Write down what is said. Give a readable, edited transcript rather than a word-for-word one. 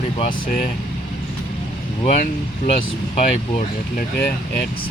આપણી પાસે 1+5 બોર્ડ, એટલે કે એક્સ.